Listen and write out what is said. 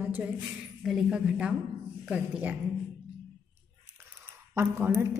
जो है गले का घटाव कर दिया है। और कॉलर।